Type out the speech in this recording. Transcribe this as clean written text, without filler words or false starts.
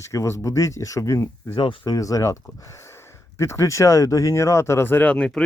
Возбудить, і щоб він взяв свою зарядку. Підключаю до генератора зарядний.